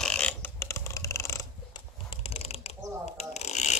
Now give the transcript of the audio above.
Polataan.